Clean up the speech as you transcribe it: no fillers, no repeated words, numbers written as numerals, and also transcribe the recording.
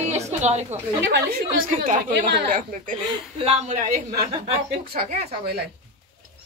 यसको झरेको। लामो। पुग्छ क्या सबैलाई।